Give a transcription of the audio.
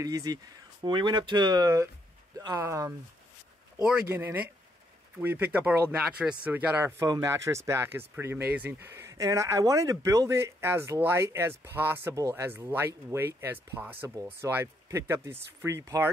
Easy. When we went up to Oregon in it, we picked up our old mattress, so we got our foam mattress back. It's pretty amazing. And I wanted to build it as light as possible, as lightweight as possible. So I picked up these free parts.